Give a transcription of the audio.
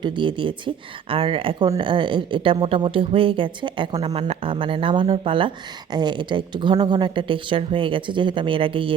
দিয়ে দিয়েছি। আর এখন এটা মোটামুটি হয়ে গেছে। এখন আমার মানে নামানোর পালা। এটা একটু ঘন ঘন একটা টেক্সচার হয়ে গেছে, যেহেতু আমি এর আগে।